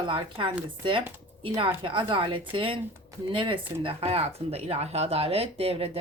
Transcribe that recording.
Kendisi ilahi adaletin neresinde hayatında ilahi adalet devrede?